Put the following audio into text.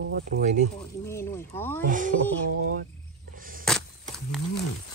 หน่วยนี่ โอ้ยแม่หน่วยหอย โอ้